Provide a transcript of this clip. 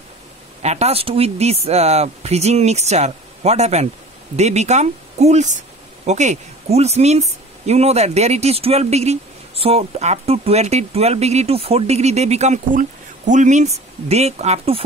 Attached with this freezing mixture, what happened? They become cools. Okay, cools means you know that there it is 12 degree. So up to 12 degree to 4 degree they become cool. Cool means they up to